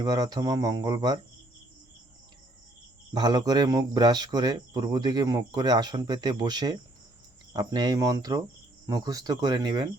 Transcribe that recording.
অথবা মঙ্গলবার ভালো করে মুখ ব্রাশ করে পূর্ব দিকে মুখ করে আসন পেতে বসে আপনি এই মন্ত্র মুখস্থ করে নেবেন।